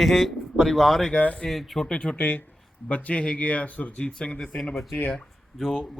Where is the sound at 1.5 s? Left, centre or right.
Centre.